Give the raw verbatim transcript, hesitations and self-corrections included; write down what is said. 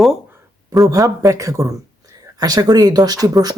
প্রভাব ব্যাখ্যা করুন। আশা করি এই দশটি প্রশ্ন।